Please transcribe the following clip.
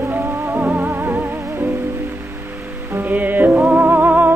It all.